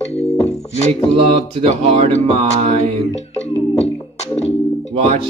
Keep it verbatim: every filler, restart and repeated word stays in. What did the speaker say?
Make love to the heart of mine. Watch.